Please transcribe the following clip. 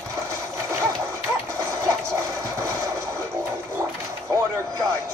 Gotcha. Order guide.